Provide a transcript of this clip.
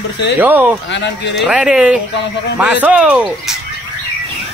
Bersih. Yo. Kanan kiri. Ready. Masuk.